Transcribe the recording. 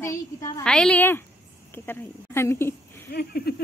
हाय लिए क्या कर रही है?